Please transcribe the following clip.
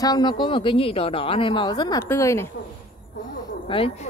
Sau nó có một cái nhụy đỏ đỏ này, màu rất là tươi này. Đấy.